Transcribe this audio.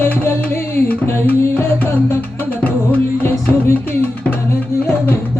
அள்ளி கையிலே தந்த அந்த தோழியை சுருக்கி தலையிலே வைத்த.